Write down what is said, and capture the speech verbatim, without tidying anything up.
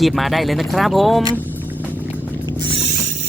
รีบมาได้เลยนะครับผม